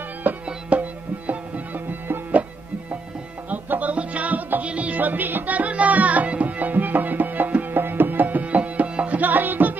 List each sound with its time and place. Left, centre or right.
0.3 s music: right
3.4 s music: right
9.2 s music: right